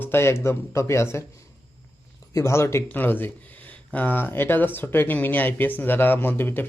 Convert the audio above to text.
অবস্থায় একদম টপে আছে, খুবই ভালো টেকনোলজি। এটা জাস্ট ছোট্ট একটি মিনি আইপিএস, যারা মধ্যবিত্ত।